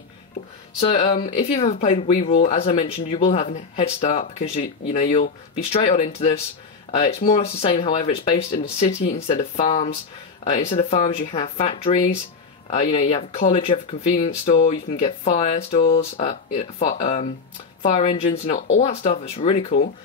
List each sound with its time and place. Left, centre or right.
0.7 s speech: left